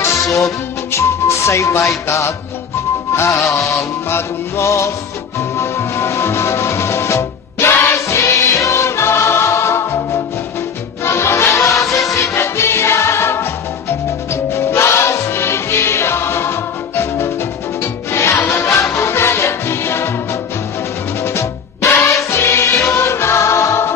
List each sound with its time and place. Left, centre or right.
0.0 s music: left
3.5 s music: centre
4.1 s music: left
21.2 s music: left